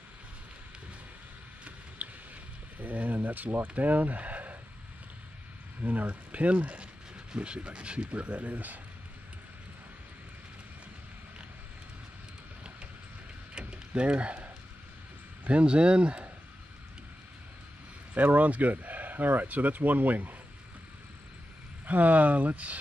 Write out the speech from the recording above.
And that's locked down. And then our pin, let me see if I can see where that is. There, pin's in, aileron's good. All right, so that's one wing. Let's